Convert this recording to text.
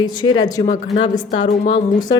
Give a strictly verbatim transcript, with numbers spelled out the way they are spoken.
છે. રાજ્યમાં ઘણા વિસ્તારોમાં મુસળ.